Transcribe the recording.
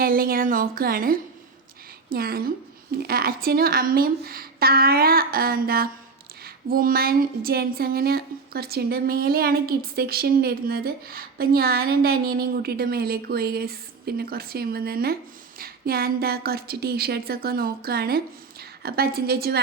എല്ലാം ഇങ്ങനെ നോക്കുകയാണ്. ഞാനും അച്ഛനും അമ്മയും താഴെ എന്താ വുമൻ ജെൻസ് അങ്ങനെ കുറച്ചുണ്ട്. മേലെയാണ് കിഡ്സ് സെക്ഷൻ വരുന്നത്. അപ്പം ഞാൻ എന്റെ അനിയനെയും കൂട്ടിയിട്ട് മേലേക്ക് പോയി ഗൈസ്. പിന്നെ കുറച്ച് കഴിയുമ്പം തന്നെ ഞാൻ എന്താ കുറച്ച് ടീഷർട്ട്സൊക്കെ നോക്കുകയാണ്. അപ്പം അച്ഛൻ ചോദിച്ചു.